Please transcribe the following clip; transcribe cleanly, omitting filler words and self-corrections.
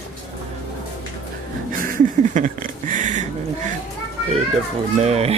എന്റെ പൊന്നെ.